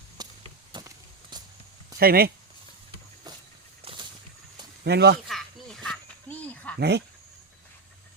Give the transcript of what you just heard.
ใช่ไหม แม่นบ่ นี่ค่ะ นี่ค่ะ นี่ค่ะ ไหน